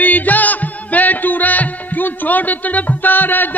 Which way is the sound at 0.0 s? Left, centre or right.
Left.